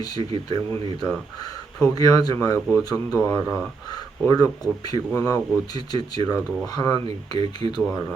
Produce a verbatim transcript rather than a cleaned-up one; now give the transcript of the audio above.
이시기 때문이다. 포기하지 말고 전도하라. 어렵고 피곤하고 지칠지라도 하나님께 기도하라.